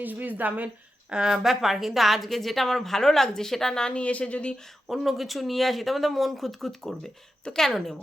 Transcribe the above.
19-20 দামের ব্যাপার, কিন্তু আজকে যেটা আমার ভালো লাগছে সেটা না নিয়ে এসে যদি অন্য কিছু নিয়ে আসি তবে তো মন খুঁতখুত করবে, তো কেন নেব?